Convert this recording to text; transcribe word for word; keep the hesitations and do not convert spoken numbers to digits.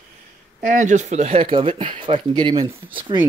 And just for the heck of it, if I can get him in screen.